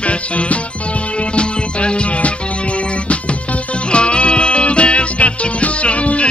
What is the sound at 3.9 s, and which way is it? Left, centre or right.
Music, left.